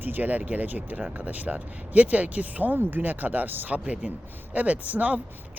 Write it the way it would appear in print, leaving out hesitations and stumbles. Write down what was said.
Neticeler gelecektir arkadaşlar. Yeter ki son güne kadar sabredin. Evet, sınav.